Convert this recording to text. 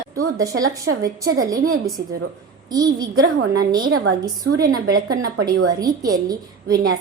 10 ದಶಲಕ್ಷ ವೆಚ್ಚದಲ್ಲಿ ನಿರ್ಮಿಸಿದರು. ಈ ವಿಗ್ರಹವನ್ನು ನೇರವಾಗಿ ಸೂರ್ಯನ ಬೆಳಕನ್ನು ಪಡೆಯುವ ರೀತಿಯಲ್ಲಿ ವಿನ್ಯಾಸ.